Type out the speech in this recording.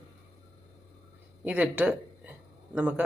ഇതിട്ട് നമുക്ക്.